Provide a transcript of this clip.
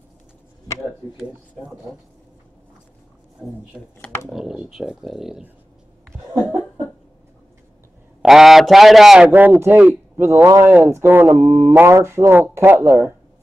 You got two cases down, huh? I didn't check that. I didn't check that either. Tie-dye, Golden Tate for the Lions, going to Marshall Cutler.